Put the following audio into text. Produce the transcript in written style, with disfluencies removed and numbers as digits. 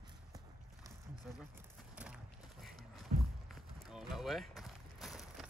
What's up, bro? Oh, no way.